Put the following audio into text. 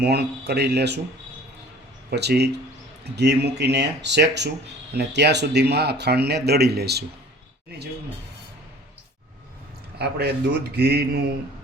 મોણ કરી લેશું, પછી ઘી મૂકીને શેકશું અને ત્યાં સુધીમાં આ ખાંડને દળી લેશું. એની જરૂર નથી. આપણે દૂધ ઘીનું.